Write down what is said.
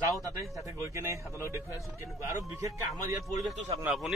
যাওঁ তাতে গৈ কেনে আপোনালোকক দেখুৱাই আছো কেনেকুৱা। আৰু বিশেষকে আমাৰ ইয়াৰ পৰিৱেশটো চাওক না আপুনি।